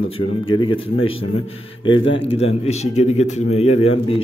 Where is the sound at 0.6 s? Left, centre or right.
Left.